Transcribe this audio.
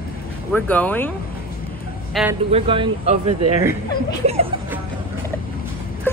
We're going, and we're going over there.